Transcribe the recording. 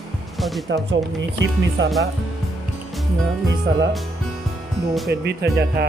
คอยติดตามชมนี้คลิปมีสาระ นะมีสาระ ดูเป็นวิทยาทาน